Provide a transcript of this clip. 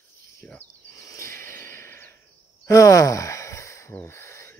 Yeah.